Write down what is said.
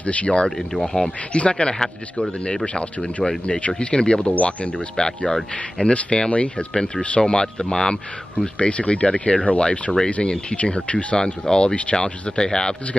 This yard into a home. He's not going to have to just go to the neighbor's house to enjoy nature. He's going to be able to walk into his backyard. And this family has been through so much. The mom, who's basically dedicated her life to raising and teaching her two sons with all of these challenges that they have. This is going